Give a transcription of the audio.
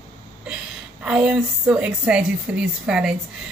I am so excited for these palettes.